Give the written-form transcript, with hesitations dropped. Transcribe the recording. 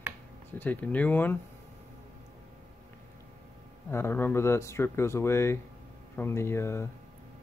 So you take your new one. Remember that strip goes away from the